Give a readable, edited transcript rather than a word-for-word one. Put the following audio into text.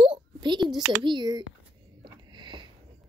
Peyton disappeared.